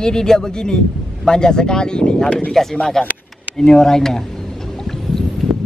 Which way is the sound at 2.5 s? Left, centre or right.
Centre.